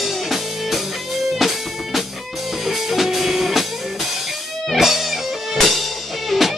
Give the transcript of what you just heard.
(no speech)